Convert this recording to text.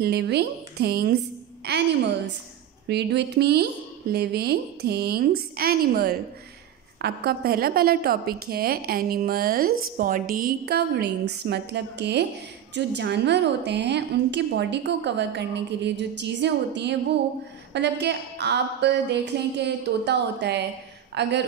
Living things animals. Read with me, living things animal. आपका पहला पहला टॉपिक है animals body coverings, मतलब कि जो जानवर होते हैं उनकी बॉडी को कवर करने के लिए जो चीज़ें होती हैं वो, मतलब कि आप देख लें कि तोता होता है, अगर।